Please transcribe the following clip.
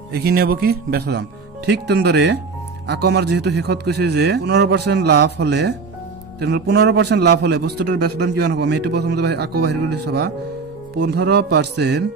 এইখিনি হ'ব কি বেচা দাম। ঠিক তেনেদৰে আকৌ আমাৰ যিহেতু শেষত কৈছে যে 15% লাভ হ'লে, তেনেহ'লে 15% লাভ হ'লে বস্তুটোৰ বেচা দাম কিমান হ'ব? আমি এইটো প্ৰথমতে আকৌ বাহিৰ কৰি চাবা, 15%